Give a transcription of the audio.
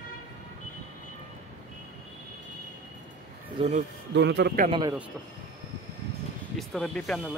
दोनों तरफ पैनल है दोस्तों, इस तरफ भी पैनल है।